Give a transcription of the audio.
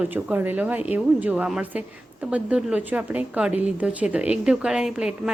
લોચો કાઢેલો હોય એવું જોવા મળશે. તો બધો જ લોચો આપણે કાઢી લીધો છે. તો એક ઢોકળાની પ્લેટમાં.